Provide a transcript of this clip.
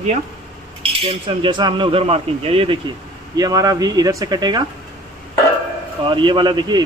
किया, same same जैसा हमने उधर मार्किंग किया। ये देखिए ये हमारा भी इधर से कटेगा और ये वाला देखिए।